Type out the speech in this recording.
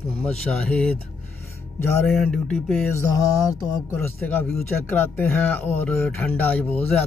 मोहम्मद शाहिद जा रहे हैं ड्यूटी पे इजहार। तो आपको रास्ते का व्यू चेक कराते हैं और ठंडा आज बहुत ज़्यादा।